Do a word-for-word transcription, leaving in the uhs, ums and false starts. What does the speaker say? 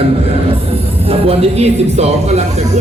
ขบวนที่ ยี่สิบสองกำลังจะเคลื่อน